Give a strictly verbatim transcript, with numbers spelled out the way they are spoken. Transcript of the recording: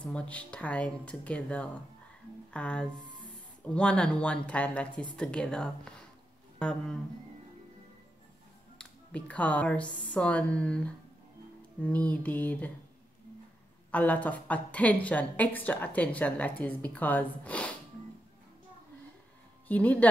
Much time together as one-on-one time that is together, um, because our son needed a lot of attention, extra attention, that is, because he needed.